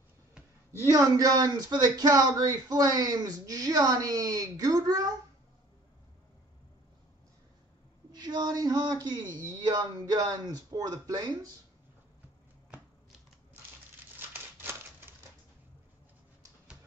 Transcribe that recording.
Young Guns for the Calgary Flames, Johnny Gaudreau. Johnny Hockey, Young Guns for the Flames.